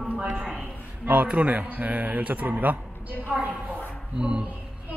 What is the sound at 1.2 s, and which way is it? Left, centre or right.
A woman's voice, right.